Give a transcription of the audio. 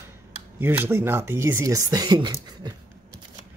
Usually not the easiest thing.